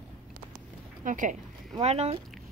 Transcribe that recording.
Okay, why don't